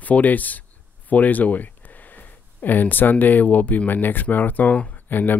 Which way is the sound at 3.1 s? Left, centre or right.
Left.